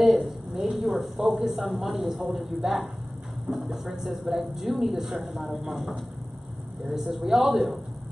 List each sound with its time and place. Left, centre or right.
0.0 s speech: centre